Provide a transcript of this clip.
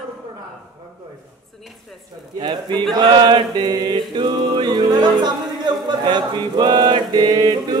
Happy birthday to you. Happy birthday to.